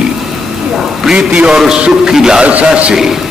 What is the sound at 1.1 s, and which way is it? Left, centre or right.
A man's voice, centre.